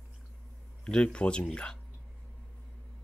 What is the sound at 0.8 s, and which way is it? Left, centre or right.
Speech, centre.